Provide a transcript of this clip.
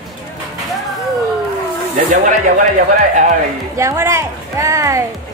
Dạ, qua đây, dạ qua đây, dạ qua đây. Dạ qua đây. Rồi.